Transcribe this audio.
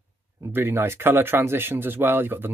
Really nice colour transitions as well. You've got the